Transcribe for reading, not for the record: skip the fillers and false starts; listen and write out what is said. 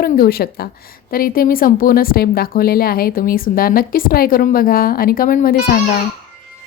करून घेऊ शकता. तर इथे मी संपूर्ण स्टेप दाखवलेले आहे, तुम्ही सुद्धा नक्कीच ट्राय करून बघा आणि कमेंटमध्ये सांगा.